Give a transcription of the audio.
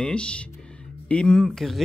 Im